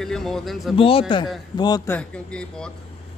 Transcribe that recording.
लिए more than बहुत है, बहुत है, क्योंकि बहुत।